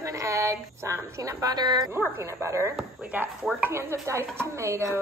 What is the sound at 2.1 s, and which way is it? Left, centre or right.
Speech, right.